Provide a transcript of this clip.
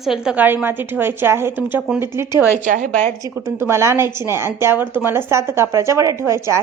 असेल तर काळी माती ठेवायची आहे, तुमच्या कुंडीतली ठेवायची आहे, बाहेरची कुठून तुम्हाला आणायची नाही. आणि त्यावर तुम्हाला 7 कापराच्या वड्या ठेवायच्या आहे.